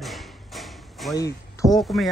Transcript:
भाई थोक में।